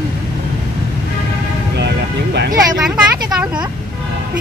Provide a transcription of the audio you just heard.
Rồi gặp những bạn với lại quảng bá cho con nữa.